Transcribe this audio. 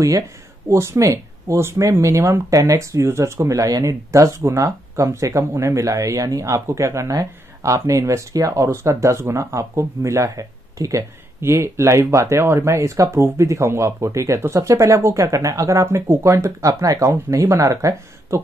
हुई है उसमें minimum 10x users को मिला है, यानी 10 गुना कम से कम उन्हें मिला है। यानी आपको क्या करना है, आपने इन्वेस्ट किया और उसका 10 गुना आपको मिला है, ठीक है। ये लाइव बात है और मैं इसका प्रूफ भी दिखाऊंगा आपको, ठीक है। तो सबसे पहले आपको क्या करना है, अगर आपने कुकॉइन पे अपना अकाउंट नहीं बना रखा है तो